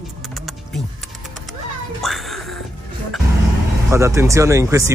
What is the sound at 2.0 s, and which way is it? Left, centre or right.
Music, centre.